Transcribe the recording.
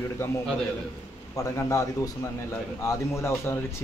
എടുക്കാൻ പോകുമ്പോൾ പടം കണ്ട ആദ്യ ദിവസം തന്നെ എല്ലാവരും ആദ്യം മുതൽ അവസാനം.